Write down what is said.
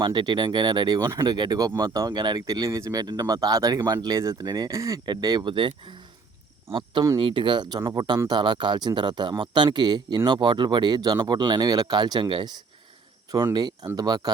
మంట ఎట్టడానికైనా రెడీగా ఉన్నాడు గడ్డి గొప్ప మొత్తం. కానీ ఆడికి తెలియని విషయం ఏంటంటే మా తాతడికి మంటలు వేసేస్తున్నాని గడ్డి అయిపోతే మొత్తం నీట్గా జొన్న పొట్ట అంతా అలా కాల్చిన తర్వాత మొత్తానికి ఎన్నో పాటలు పడి జొన్న పొట్టలు అనేవి ఇలా కాల్చాం గైస్. చూడండి అంత బాగా.